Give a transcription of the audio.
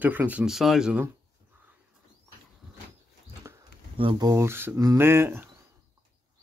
Difference in size of them. The ball's sitting there.